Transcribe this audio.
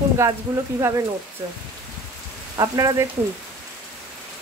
গাছগুলো কিভাবে নড়ছে আপনারা দেখুন।